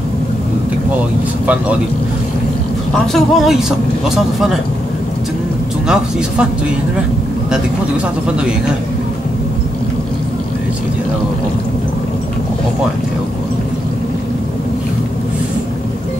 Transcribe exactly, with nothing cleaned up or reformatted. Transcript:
敵方攞二十分，我哋藍色方攞二十，攞三十分啊！仲仲有二十分就贏嘅啦，但係敵方做咗三十分就贏啊！你自己踢啦，我我幫人踢嗰個。